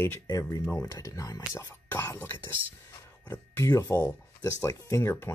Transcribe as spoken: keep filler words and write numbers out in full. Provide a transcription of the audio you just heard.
Every moment I deny myself. Oh God, look at this. What a beautiful, this like finger point.